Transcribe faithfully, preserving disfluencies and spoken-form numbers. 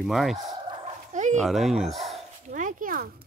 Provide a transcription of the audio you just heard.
Mais aranhas. Aqui, ó.